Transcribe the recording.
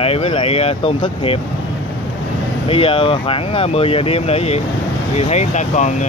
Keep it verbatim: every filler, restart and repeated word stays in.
Với lại Tôn Thất Hiệp. Bây giờ khoảng mười giờ đêm nữa vậy thì thấy ta còn.